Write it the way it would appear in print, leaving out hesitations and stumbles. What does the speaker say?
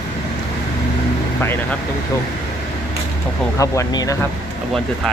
ไฟนะครับท่านผู้ชม ของผมขบวนนี้นะครับขบวนสุดท้าย